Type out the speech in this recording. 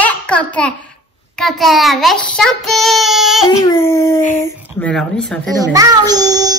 Quand elle avait chanté. Oui, ouais. Mais alors lui, c'est un phénomène. Eh ben oui.